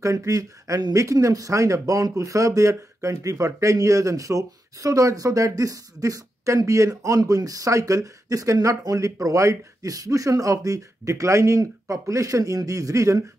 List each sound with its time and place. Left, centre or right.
0.0 s speech: right
7.2 s speech: right